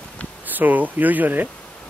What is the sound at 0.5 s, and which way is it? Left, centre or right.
Speech, right.